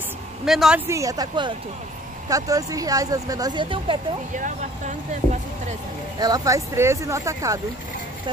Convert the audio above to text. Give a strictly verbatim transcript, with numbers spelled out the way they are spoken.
Menorzinha, tá quanto? quatorze reais as menorzinhas. Tem um cartão? Se lleva bastante, fácil treze. Ela faz treze no atacado.